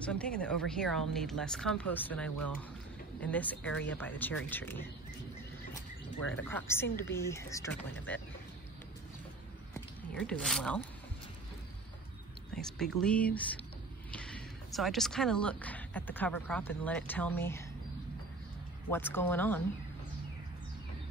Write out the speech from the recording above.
So I'm thinking that over here I'll need less compost than I will in this area by the cherry tree, where the crops seem to be struggling a bit. You're doing well. Nice big leaves. So I just kind of look at the cover crop and let it tell me what's going on.